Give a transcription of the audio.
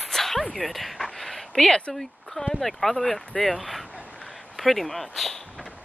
Tired. But yeah, so we climbed like all the way up there, pretty much.